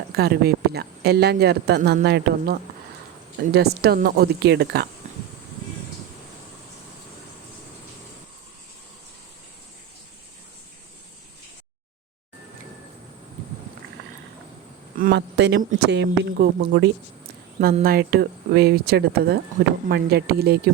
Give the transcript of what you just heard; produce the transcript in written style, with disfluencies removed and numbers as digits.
കറിവേപ്പില എല്ലാം ചേർത്ത് നന്നായിട്ടൊന്ന് ജസ്റ്റ് ഒന്ന് ഒതുക്കിയെടുക്കാം. മത്തനും ചേമ്പിൻ കൂമ്പും കൂടി നന്നായിട്ട് വേവിച്ചെടുത്തത് ഒരു മൺചട്ടിയിലേക്ക്.